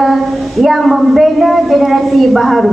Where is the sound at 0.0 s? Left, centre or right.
Centre.